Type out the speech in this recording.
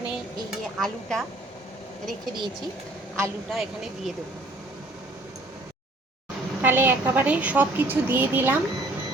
এই যে আলুটা রেখে দিয়েছি, আলুটা এখানে দিয়ে দেবো। তাহলে একেবারে সব কিছু দিয়ে দিলাম।